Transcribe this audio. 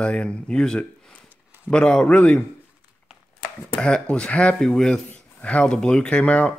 And use it. But I really was happy with how the blue came out.